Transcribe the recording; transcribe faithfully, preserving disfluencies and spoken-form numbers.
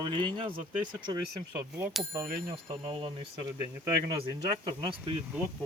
Управління за тисячу вісімсот. Блок управління встановлений всередині. Так як у нас інжектор, у нас стоїть блок.